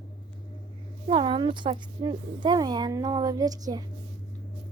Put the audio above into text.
Normal mutfak değil mi yani, ne olabilir ki?